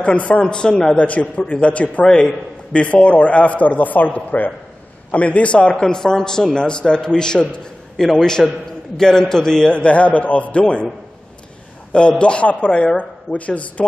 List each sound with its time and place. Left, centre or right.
0.0 s speech: left
1.0 s a man's voice: left
2.0 s a man's voice: centre
2.7 s a man's voice: left
11.9 s speech: left